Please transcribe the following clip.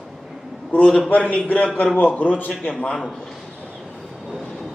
ક્રોધ પર નિગ્રહ કરવો અઘરો છે કે માન ઉપર?